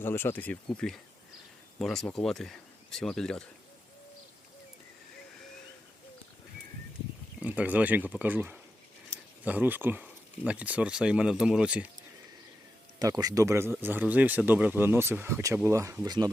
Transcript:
Залишатися і вкупі можна смакувати всіма підряд. Так, далеченько покажу загрузку. Значить, сорт цей у мене в тому році також добре загрузився, добре плодоносив, хоча була весна.